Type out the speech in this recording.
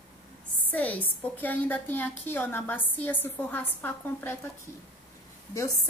6, porque ainda tem aqui, ó, na bacia, se for raspar, completa aqui. Deu